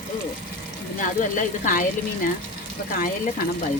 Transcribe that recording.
പിന്നെ അതുമല്ല, ഇത് കായൽ മീനാണ്. അപ്പോൾ കായലിലെ കണമ്പായി.